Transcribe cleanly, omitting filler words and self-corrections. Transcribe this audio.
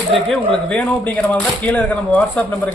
இருக்கு. உங்களுக்கு வேணும் அப்படிங்கிற மாதிரி இருந்தா கீழே இருக்கிற நம்ம வாட்ஸ்அப் நம்பருக்கு.